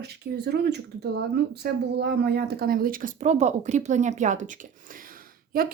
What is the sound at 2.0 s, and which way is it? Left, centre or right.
A woman's voice, right.